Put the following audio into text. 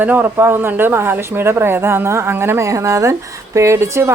ഉറപ്പാവുന്നുണ്ട് മഹാലക്ഷ്മിയുടെ പ്രേതമാണ്. അങ്ങനെ മേഘനാഥൻ പേടിച്ച്.